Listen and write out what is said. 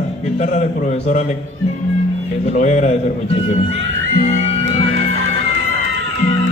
Guitarra del profesor Alex, que se lo voy a agradecer muchísimo.